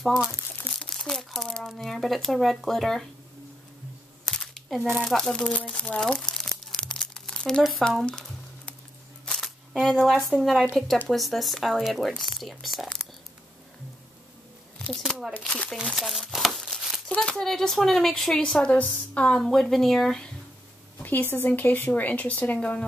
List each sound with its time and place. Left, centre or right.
0.0 s speech: centre
0.7 s crumpling: centre
1.7 s speech: centre
4.3 s a sound: centre
5.0 s speech: centre
5.5 s speech: centre
6.3 s crumpling: centre
8.0 s music: centre
9.4 s speech: centre
15.0 s speech: centre
15.7 s crumpling: centre
17.1 s speech: centre
18.7 s speech: centre
21.0 s speech: left